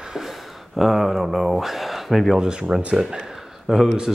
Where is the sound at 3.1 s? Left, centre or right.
Centre.